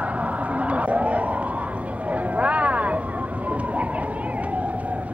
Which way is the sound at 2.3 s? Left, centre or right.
Right.